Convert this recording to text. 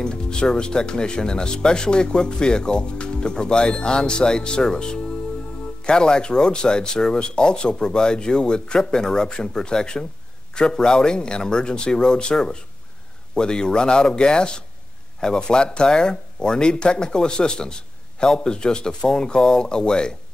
Service technician in a specially equipped vehicle to provide on-site service. Cadillac's roadside service also provides you with trip interruption protection, trip routing, and emergency road service. Whether you run out of gas, have a flat tire, or need technical assistance, help is just a phone call away.